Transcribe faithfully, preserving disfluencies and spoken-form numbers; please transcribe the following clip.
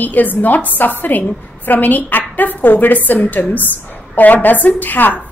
Is not suffering from any active COVID symptoms or doesn't have